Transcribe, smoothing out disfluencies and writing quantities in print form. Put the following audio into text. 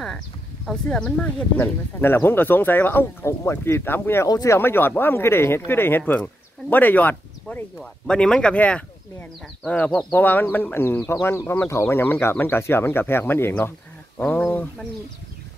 เอาเชื้อมันมาเฮ็ดได้ นั่น นี่ว่าซั่น นั่นแหละผมก็สงสัยว่า เอ้า เมื่อกี้ถามผู้ใหญ่ เอาเชื้อมาหยอดบ่ มันคือได้เห็ด คือได้เห็ดเผิ้ง บ่ได้หยอด บ่ได้หยอด บัดนี้มันก็แพร่ แม่นค่ะ เออ เพราะว่ามันเฒ่ามันหยัง มันก็เชื้อมันก็แพร่ของมันเองเนาะ ค่ะ อ๋อ มัน